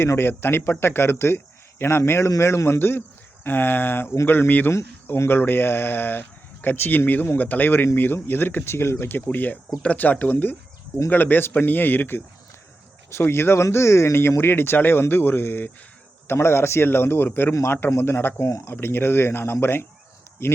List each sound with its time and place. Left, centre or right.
0.0 s speech: left
13.1 s speech: left
18.4 s speech: left